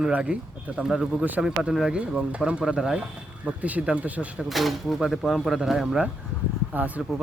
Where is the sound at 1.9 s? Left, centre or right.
Right.